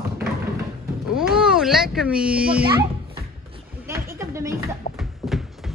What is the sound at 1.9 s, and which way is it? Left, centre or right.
Speech, centre.